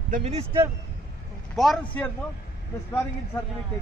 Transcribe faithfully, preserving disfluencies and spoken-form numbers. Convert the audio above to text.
The minister born here, no? The swearing in ceremony.